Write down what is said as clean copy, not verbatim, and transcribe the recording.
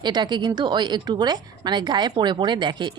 এটাকে কিন্তু ওই একটু করে মানে গায়ে পড়ে পড়ে দেখে।